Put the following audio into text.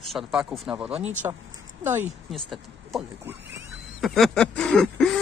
Szarpaków na Woronicza. No i niestety poległy.